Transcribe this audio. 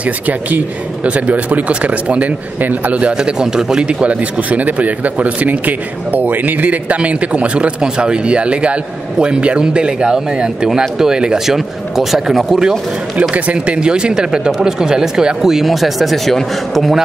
Y es que aquí los servidores públicos que responden a los debates de control político, a las discusiones de proyectos de acuerdos, tienen que o venir directamente, como es su responsabilidad legal, o enviar un delegado mediante un acto de delegación, cosa que no ocurrió. Lo que se entendió y se interpretó por los concejales que hoy acudimos a esta sesión como una